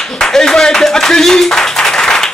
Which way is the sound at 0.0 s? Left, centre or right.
Centre.